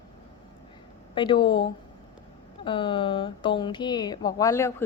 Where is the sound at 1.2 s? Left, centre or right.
Centre.